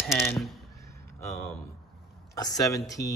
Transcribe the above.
10, a 17.